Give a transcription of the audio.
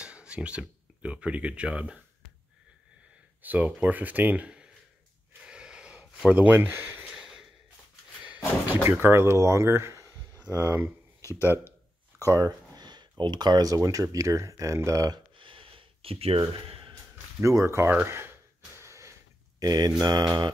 Seems to do a pretty good job. So POR-15 for the win. Keep your car a little longer. Keep that car, old car, as a winter beater, and keep your newer car in.